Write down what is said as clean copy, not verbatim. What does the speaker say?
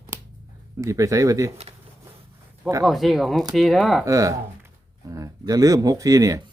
มันสิไปไสวะติ บ่94กับ64เด้อ เออ อย่าลืม64เนี่ย